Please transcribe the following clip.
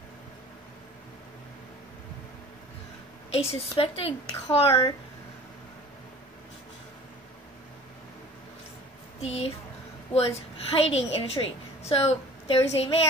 A suspected car thief was hiding in a tree. So there was a man.